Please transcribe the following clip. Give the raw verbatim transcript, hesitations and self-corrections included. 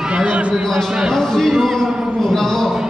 Ковер приглашает Супрун, Фролов.